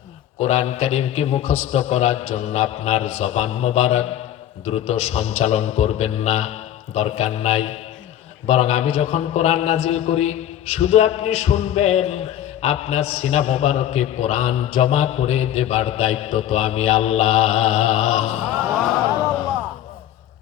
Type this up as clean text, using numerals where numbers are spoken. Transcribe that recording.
কোরআন কারীমকে মুখস্থ করার জন্য আপনার জবান মোবারক দ্রুত সঞ্চালন করবেন না, দরকার নাই। বরং আমি যখন কোরআন নাজিল করি, শুধু আপনি শুনবেন, আপনার সিনা মোবারকে কোরআন জমা করে দেবার দায়িত্ব তো আমি আল্লাহ।